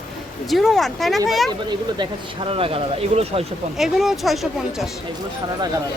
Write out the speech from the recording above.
01, তাই না ভাইয়া? এবার এগুলো দেখাচ্ছি সারারা গারারা, এগুলো 650। এগুলো 650। এগুলো সারারা গারারা।